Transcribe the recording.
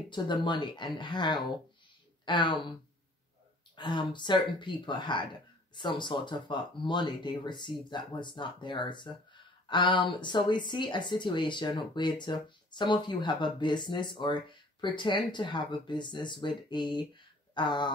To the money and how certain people had some sort of money they received that was not theirs. So we see a situation with some of you have a business or pretend to have a business with a